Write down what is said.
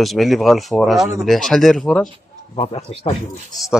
اللي بغى ال fourrage المليح. شحال داير ال fourrage؟ 16.